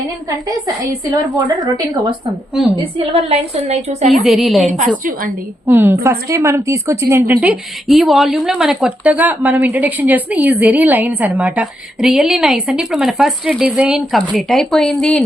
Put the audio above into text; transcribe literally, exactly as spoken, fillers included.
Lenin కంటే స- ఈ silver border routine గా వస్తుంది. ఈ సిల్వర్ లైన్స్ ఉన్నాయి చూసారా? ఈ జెరీ lines. First అండి. ఫస్ట్ టైం మనం తీసుకొచ్చింది ఏంటంటే, ఈ వాల్యూమ్ లో మన కొత్తగా మనం ఇంట్రడక్షన్ చేస్తుంది ఈ జెరీ లైన్స్ అన్నమాట. రియల్లీ నైస్ అండి. ఇప్పుడు మన first design complete అయిపోయింది.